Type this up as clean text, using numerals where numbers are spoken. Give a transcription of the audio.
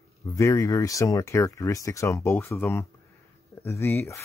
Very, very similar characteristics on both of them. The